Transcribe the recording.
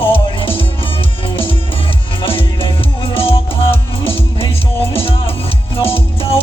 ริสุทธิ์ ไม่ได้พูดหลอกอำให้ชมงามน้องเจ้า